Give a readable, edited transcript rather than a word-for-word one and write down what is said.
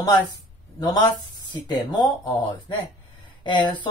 ましてもですね。